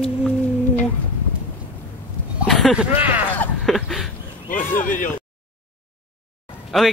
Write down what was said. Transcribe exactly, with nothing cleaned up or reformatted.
What's the video? Okay.